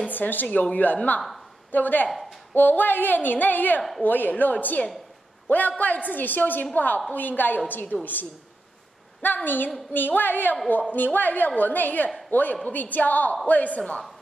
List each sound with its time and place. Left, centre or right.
0.1 s a woman's voice: left
2.0 s a woman's voice: centre
2.5 s a woman's voice: left